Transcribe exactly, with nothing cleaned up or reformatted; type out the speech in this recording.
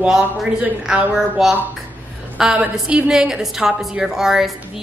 Walk. We're gonna do like an hour walk um, this evening. This top is Year of Ours. The